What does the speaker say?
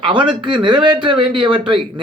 அவனுக்கு நிறைவேற்ற வேண்டியவற்றை